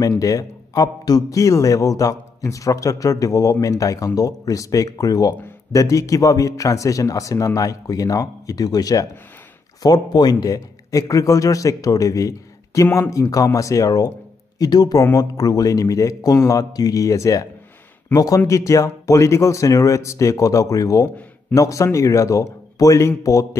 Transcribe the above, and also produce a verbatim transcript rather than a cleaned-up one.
De up to ki level tak infrastructure development tai khan toh respect kuriwo, tate kiba bi transition ase na nai koikena etu koishe. Fourth point te agriculture sector te bi kiman income ase aro etu promote kuribole nimite kun la duty ase. Moikhan ketia political scenarios te kotha kuriwo, Noksan area toh boiling pot.